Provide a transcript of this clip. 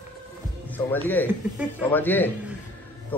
समझ गए, समझ गए। तो।